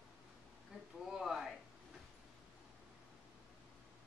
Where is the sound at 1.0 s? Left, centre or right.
Centre.